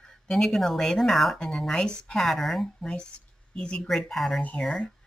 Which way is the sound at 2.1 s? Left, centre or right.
Centre.